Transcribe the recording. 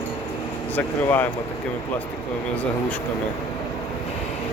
Закриваємо такими пластиковими заглушками.